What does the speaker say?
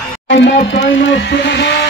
Map time.